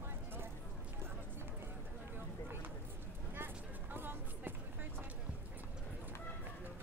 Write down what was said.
Hold on, taking a photo.